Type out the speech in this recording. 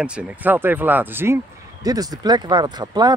Ik zal het even laten zien. Dit is de plek waar het gaat plaatsvinden.